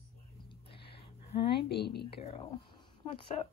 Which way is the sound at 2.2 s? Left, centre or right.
Left.